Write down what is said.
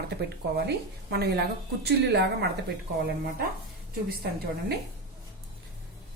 మడత పెట్టుకోవాలి. మనం ఇలాగ కుచ్చిళ్ళు లాగా మడత పెట్టుకోవాలన్నమాట. చూపిస్తాను చూడండి.